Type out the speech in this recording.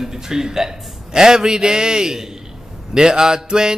23 deaths. Every day. There are 20.